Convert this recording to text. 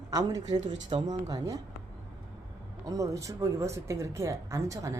아무리 그래도 그렇지 너무한 거 아니야? 엄마 외출복 입었을 땐 그렇게 아는 척 안.